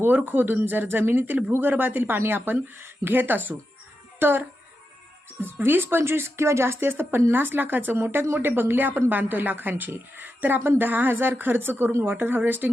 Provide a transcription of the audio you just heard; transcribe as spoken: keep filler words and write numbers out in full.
Bore खोदून जर जमिनीतील भूगर्भातील पाणी आपण घेत असू तर वीस पंचवीस किंवा जास्तीत जास्त पन्नास लाखाचं मोठ्यात मोठे बंगले आपण बांधतोय लाखांचे, तर आपण दहा हजार खर्च करून वॉटर हार्वेस्टिंग.